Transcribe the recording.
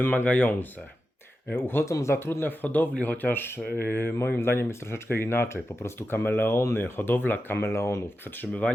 Wymagające. Uchodzą za trudne w hodowli, chociaż moim zdaniem jest troszeczkę inaczej. Po prostu kameleony, hodowla kameleonów, przetrzymywanie